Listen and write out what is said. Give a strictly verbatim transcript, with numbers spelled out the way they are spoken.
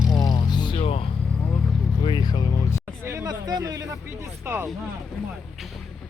О, все. Виїхали, молодці. Или на сцену, или на п'єдестал.